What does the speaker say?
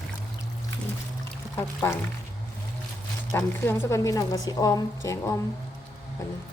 ผักปัง ตำเครื่องซะก่อนพี่น้อง ก็สิอ่อม แกงอ่อม บัดนี้